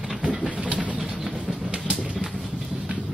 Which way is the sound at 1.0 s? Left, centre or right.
Centre.